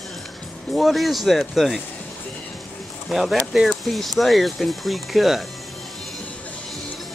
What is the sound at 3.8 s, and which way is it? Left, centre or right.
Speech, centre.